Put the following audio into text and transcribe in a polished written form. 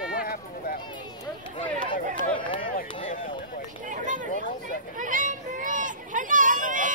What happened with that one? Like 3 of them. Runner on second.